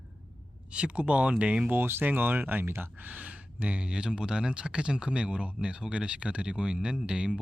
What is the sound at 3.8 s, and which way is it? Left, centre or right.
Speech, right.